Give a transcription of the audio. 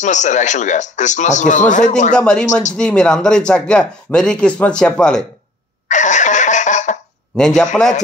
Sir actual గా Christmas అయితే ఇంకా మరీ మంచిది. మీరు అందరికీ చక్కగా మెరీ క్రిస్మస్ చెప్పాలి. నేను చెప్పలే.